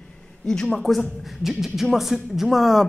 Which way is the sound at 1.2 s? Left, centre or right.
Centre.